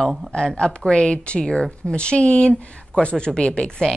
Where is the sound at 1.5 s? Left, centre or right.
Centre.